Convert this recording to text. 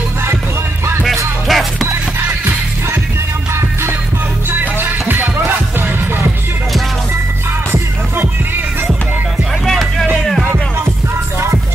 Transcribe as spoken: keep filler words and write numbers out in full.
Pass, pass.